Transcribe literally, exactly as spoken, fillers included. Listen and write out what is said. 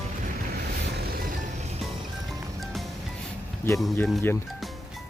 เย็นเย็นเย็น